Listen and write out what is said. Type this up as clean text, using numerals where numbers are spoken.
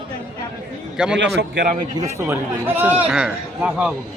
কেমন দামে? সব গ্রামে গৃহস্থ বাড়ি গরু, বুঝছেন? হ্যাঁ। না খাওয়া গরু।